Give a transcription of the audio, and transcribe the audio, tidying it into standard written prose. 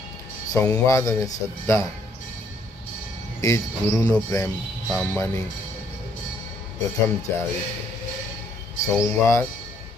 સંવાદ અને શ્રદ્ધા એ જ ગુરુનો પ્રેમ પામવાની પ્રથમ ચાવી છે. સંવાદ.